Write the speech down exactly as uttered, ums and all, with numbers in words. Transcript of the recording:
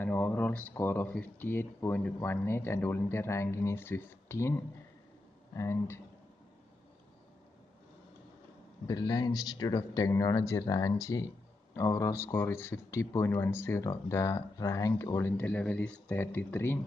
An overall score of fifty-eight point one eight and All India ranking is fifteen. And Birla Institute of Technology, Ranchi, overall score is fifty point one zero. The rank All India level is thirty-three.